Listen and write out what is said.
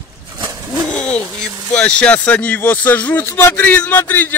Ох, ебать, сейчас они его сожрут. Смотри, смотри.